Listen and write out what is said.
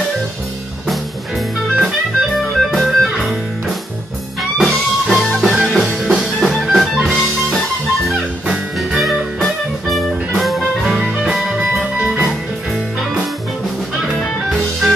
(no speech)